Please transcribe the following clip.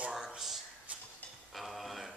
Parks.